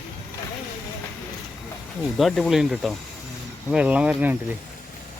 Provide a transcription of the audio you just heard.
ഓ, ഇത് അടിപൊളിയുണ്ട് കേട്ടോ. വെള്ളം വരണ കണ്ടില്ലേ?